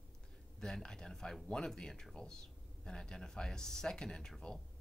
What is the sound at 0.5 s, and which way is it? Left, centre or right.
Speech, centre.